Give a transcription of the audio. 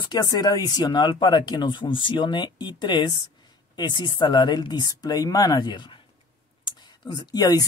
Que hacer adicional para que nos funcione i3 es instalar el Display Manager. Entonces, y